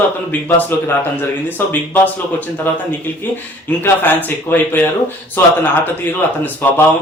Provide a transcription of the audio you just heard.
అతను big boss లోకి రావడం జరిగింది. So big boss లోకి వచ్చిన తర్వాత నిఖిల్ కి ఇంకా ఫ్యాన్స్ ఎక్కువైపోయారు. సో అతని ఆట తీరు, అతని స్వభావం.